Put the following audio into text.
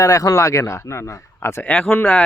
আর এখন লাগে না। না না। আচ্ছা, এখন।